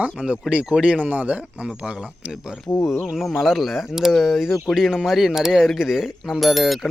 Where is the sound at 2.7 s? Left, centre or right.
Left.